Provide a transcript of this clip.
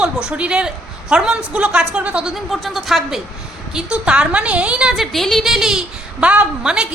বলবো, শরীরের হরমোনসগুলো কাজ করবে ততদিন পর্যন্ত থাকবে। কিন্তু তার মানে এই না যে ডেলি ডেলি বা মানে।